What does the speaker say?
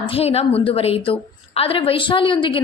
ಅಧ್ಯಯನ ಮುಂದುವರೆಯಿತು. ಆದರೆ ವೈಶಾಲಿಯೊಂದಿಗಿನ.